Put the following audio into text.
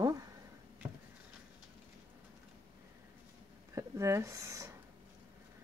Put this.